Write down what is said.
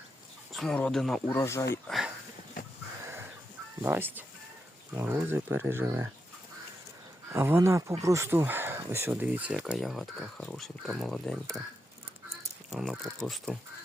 Смородина урожай дасть, морози переживе. А вона попросту, ось о, дивіться, яка ягодка хорошенька, молоденька. Вона попросту.